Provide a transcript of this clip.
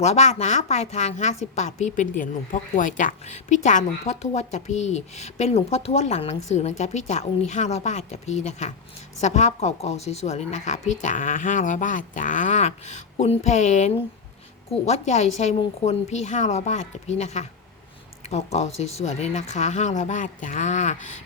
100 บาทนะปลายทาง 50 บาทพี่เป็นเหรียญหลวงพ่อกลวยจ้ะพี่จ๋าหลวงพ่อทวดจ้ะพี่ เป็นหลวงพ่อทวดหลังหนังสือนะจ๊ะพี่จ๋าองค์นี้500 บาทจ้ะพี่นะคะ สภาพเก่าๆสวยๆเลยนะคะ พี่จ๋า500 บาทจ้าคุณแผน กุวัดใหญ่ชัยมงคลพี่500 บาทจ้ะพี่นะคะ เก่าๆสวยๆเลยนะคะ500 บาทจ้า